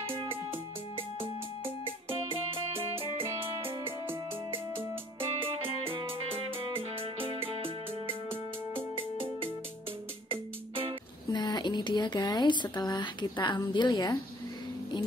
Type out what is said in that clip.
Nah, ini dia guys, setelah kita ambil ya. Ini.